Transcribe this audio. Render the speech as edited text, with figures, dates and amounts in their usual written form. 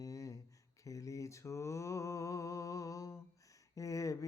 খেলিছ। এ।